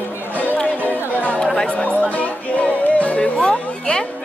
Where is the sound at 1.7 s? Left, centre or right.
Left.